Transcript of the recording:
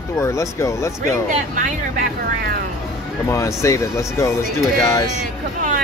The word. Let's go. Let's go. Bring that minor back around. Come on, save it. Let's go. Let's do it, guys. Come on.